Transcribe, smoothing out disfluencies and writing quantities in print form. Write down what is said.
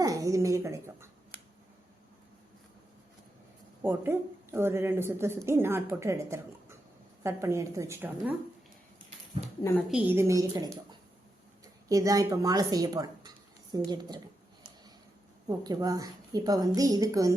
இதுமாரி கிடைக்கும். போட்டு ஒரு 2 சுற்று சுற்றி நாட் போட்டு எடுத்துடணும். கட் பண்ணி எடுத்து வச்சிட்டோம்னா நமக்கு இதுமாரி கிடைக்கும். இதுதான் இப்போ மாலை செய்ய போகிறேன், செஞ்சு எடுத்துருக்கேன். ஓகேவா? இப்போ வந்து இதுக்கு வந்து.